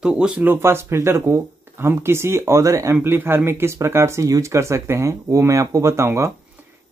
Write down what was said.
तो उस लो pass filter को हम किसी अदर एम्पलीफायर में किस प्रकार से यूज कर सकते हैं वो मैं आपको बताऊंगा।